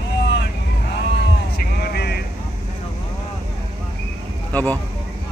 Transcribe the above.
Sing ngeri. Apa?